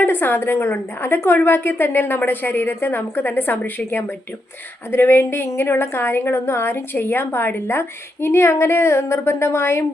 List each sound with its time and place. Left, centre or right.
0.0 s a woman's voice: left